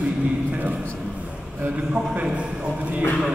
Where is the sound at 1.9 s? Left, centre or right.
Right.